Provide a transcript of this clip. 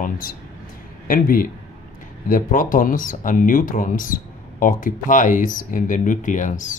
NB, the protons and neutrons occupies in the nucleus.